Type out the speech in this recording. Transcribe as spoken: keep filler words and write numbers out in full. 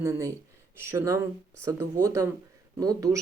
Що нам, садоводам, ну, дуже.